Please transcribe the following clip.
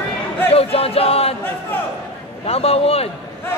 Let's go, John John. Down by one.